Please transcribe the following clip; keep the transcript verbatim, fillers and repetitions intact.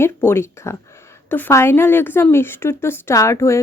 পরীক্ষা। তো final exam মিষ্টুর তো স্টার্ট হয়ে।